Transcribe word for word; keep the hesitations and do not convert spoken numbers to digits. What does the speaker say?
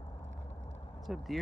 What's up, deer?